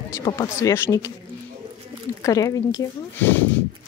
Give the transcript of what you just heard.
Типа подсвечники. Корявенькие.